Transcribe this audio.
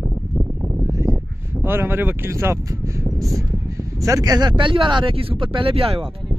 और हमारे वकील साहब, सर कैसा पहली बार आ रहे हैं कि इसके ऊपर पहले भी आए हो आप?